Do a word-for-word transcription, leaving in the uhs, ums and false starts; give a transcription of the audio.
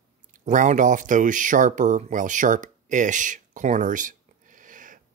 round off those sharper, well, sharp-ish corners.